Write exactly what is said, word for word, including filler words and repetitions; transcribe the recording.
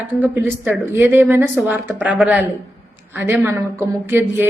రకంగా పిలుస్తాడు. ఏదేమైనా సువార్త ప్రబలాలి, అదే మన యొక్క ముఖ్య ధ్యేయం.